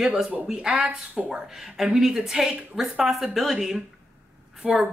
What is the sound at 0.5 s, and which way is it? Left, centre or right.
Speech, centre.